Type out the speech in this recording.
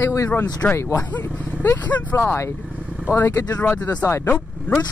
They always run straight. Why? They can fly. Or they could just run to the side. Nope. Run.